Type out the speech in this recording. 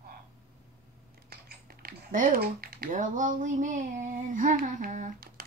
Boo, you're a lovely man. Ha ha ha.